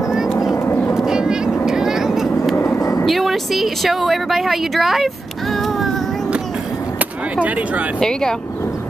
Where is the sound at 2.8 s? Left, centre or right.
Left.